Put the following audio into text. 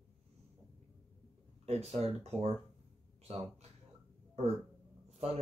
It started to pour, so, or thunder.